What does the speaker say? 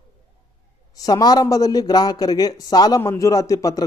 ಸಮಾರಂಭದಲ್ಲಿ ಗ್ರಾಹಕರಿಗೆ ಸಾಲ ಮಂಜೂರಾತಿ ಪತ್ರ.